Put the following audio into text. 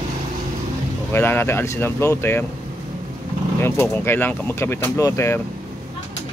Kung kailangan natin alisin ang floater. Ayan po, kung kailangan magkabit ng floater.